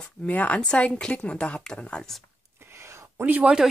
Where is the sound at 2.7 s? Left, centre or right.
Right.